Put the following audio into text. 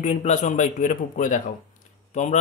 N plus one by two, এটা prove করে দেখাও। তো আমরা